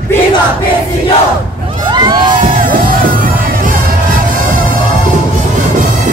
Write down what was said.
Viva Pit Señor!